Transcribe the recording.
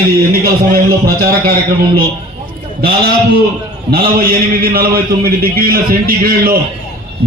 ఎన్నికల సమయంలో ప్రచార కార్యక్రమంలో దాదాపు 48-49 డిగ్రీల సెంటీగ్రేడ్లో.